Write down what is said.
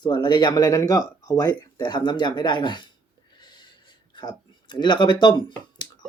ส่วนเราจะยำอะไรนั้นก็เอาไว้ แต่ทำน้ำยำให้ได้ก่อน ครับ อันนี้เราก็ไปต้ม